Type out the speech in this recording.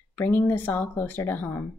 Bringing this all closer to home.